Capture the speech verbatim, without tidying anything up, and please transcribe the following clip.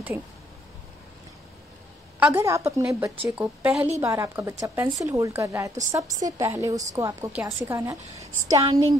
Thing, अगर आप अपने बच्चे को पहली बार आपका बच्चा पेंसिल होल्ड कर रहा है तो सबसे पहले उसको आपको क्या सिखाना है, स्टैंडिंग।